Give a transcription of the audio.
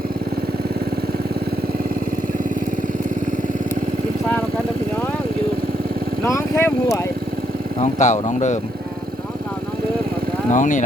กินปลานำกันเด้อพี่น้อง อยู่หนองแคมห้วย หนองเก่าหนองเดิม หนองเก่าหนองเดิม หนองนี่